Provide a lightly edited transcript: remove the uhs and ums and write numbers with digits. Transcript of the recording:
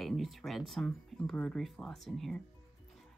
And you thread some embroidery floss in here.